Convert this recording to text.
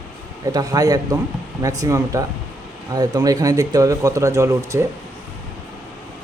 এটা হাই একদম ম্যাক্সিমামটা। আর তোমরা এখানে দেখতে পাবে কতটা জল উঠছে।